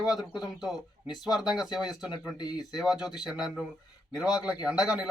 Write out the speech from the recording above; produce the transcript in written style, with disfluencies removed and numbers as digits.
సేవా దృక్పథంతో నిస్వార్థంగా సేవ చేస్తున్నటువంటి ఈ సేవాజ్యోతి శరణాలయం నిర్వాహకులకి అండగా.